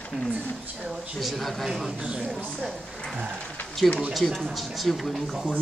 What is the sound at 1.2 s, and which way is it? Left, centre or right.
Speech, centre.